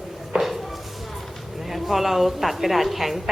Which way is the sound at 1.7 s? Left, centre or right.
Centre.